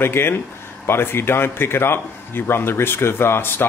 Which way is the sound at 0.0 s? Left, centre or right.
Left.